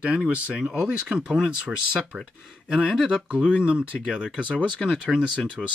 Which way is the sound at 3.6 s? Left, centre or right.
Right.